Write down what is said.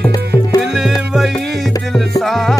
دل وئي دل سان.